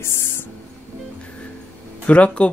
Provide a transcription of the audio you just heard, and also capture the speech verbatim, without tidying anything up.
す。ブラック。